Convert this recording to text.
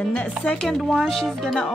And the second one, she's gonna